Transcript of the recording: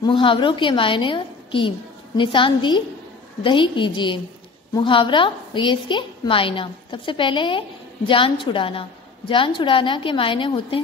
मुहावरों के मायने की निशानदेही कीजिए। मुहावरा ये इसके मायना। सबसे पहले है जान छुड़ाना। जान छुड़ाना के मायने होते हैं।